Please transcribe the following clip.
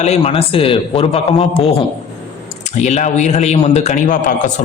மனசு ஒரு பக்கமாக போகும். எல்லா உயிர்களையும் வந்து கனிவாக பார்க்க.